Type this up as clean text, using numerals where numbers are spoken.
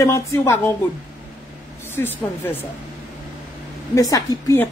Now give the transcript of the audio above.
Manti ou pa gon goud. Sispann fè sa. Men sa ki pi.